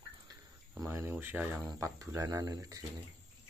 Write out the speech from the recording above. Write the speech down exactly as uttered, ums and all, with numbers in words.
Sama ini usia yang empat bulanan ini di sini.